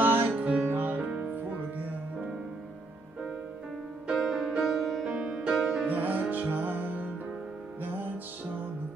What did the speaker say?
I could not forget that child, that song.